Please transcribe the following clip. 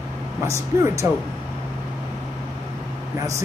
My spirit told me. Now, see.